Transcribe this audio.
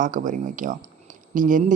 பார்க்க போகிறீங்க, ஓகேவா? நீங்கள் எந்த